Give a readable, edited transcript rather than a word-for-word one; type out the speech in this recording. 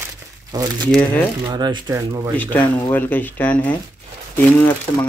और ये है हमारा stand mobile stand, mobile का स्टैंड है। टीमू ऐप से।